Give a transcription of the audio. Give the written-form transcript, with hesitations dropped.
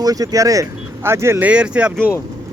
હોય છે ત્યારે આ જે લેયર છે, આપ જુઓ.